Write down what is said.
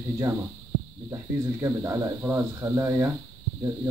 الحجامة بتحفيز الكبد على إفراز خلايا.